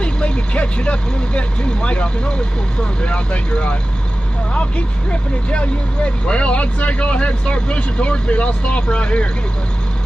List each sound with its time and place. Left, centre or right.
0.0 s speech: left